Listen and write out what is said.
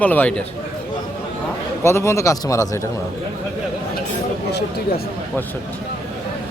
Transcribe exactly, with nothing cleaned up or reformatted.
বলো ভাই, এটার কত পর্যন্ত কাস্টমার আছে এটার? মনে হয় পঁয়ষট্টি। পঁয়ষট্টি।